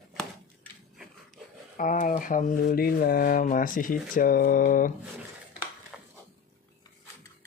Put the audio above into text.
Alhamdulillah masih hijau.